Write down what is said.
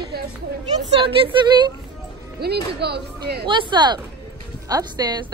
You talking to me? We need to go upstairs. What's up? Upstairs.